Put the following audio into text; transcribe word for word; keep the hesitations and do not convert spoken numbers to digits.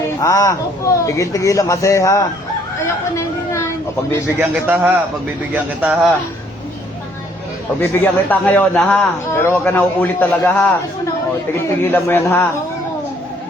Ah, Opo. Tigil-tigilan kasi ha. Ayoko na, hindi na. O, pagbibigyan kita ha, pagbibigyan kita ha. Pagbibigyan kita ngayon ha, ha. Pero huwag ka na uulit talaga ha. O, tigil-tigilan mo yan ha. Oo.